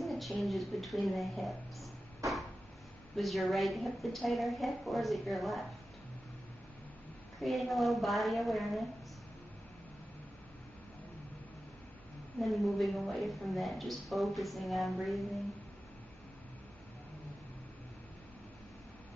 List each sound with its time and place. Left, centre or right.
0.0 s a woman's voice: centre
7.3 s a woman's voice: centre
12.4 s a woman's voice: centre